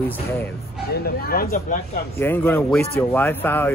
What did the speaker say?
Have. You ain't gonna waste your Wi-Fi.